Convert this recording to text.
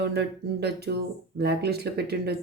ఉండొచ్చు, బ్లాక్ లిస్ట్లో పెట్టి ఉండొచ్చు.